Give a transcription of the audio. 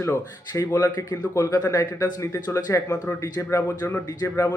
সেই বোলারকে কিন্তু Kolkata night Riders নিতে চলেছে একমাত্র ডিজে ব্রাভোর জন্য। DJ Bravo.